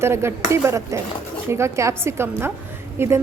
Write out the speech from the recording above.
ಥರ ಗಟ್ಟಿ ಬರುತ್ತೆ. ಈಗ ಕ್ಯಾಪ್ಸಿಕಮ್ನ ಇದನ್ನು.